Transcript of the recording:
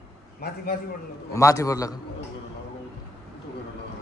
माथिबाट। माथिबाट लगा।